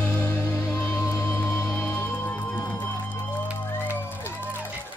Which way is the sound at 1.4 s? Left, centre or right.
Centre.